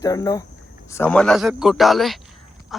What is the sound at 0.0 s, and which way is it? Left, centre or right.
A man's voice, centre.